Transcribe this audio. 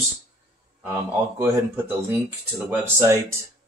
I'll go ahead and put the link to the website.